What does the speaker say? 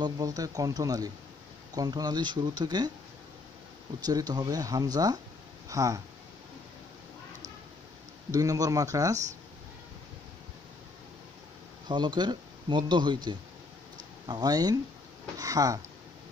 বলতে কণ্ঠনালী, কণ্ঠনালী শুরু থেকে উচ্চারিত হবে হামজা হা। 2 নম্বর মাখরাজ হলকের মধ্য হইতে আইন হা।